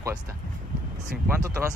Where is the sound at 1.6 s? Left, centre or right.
Centre.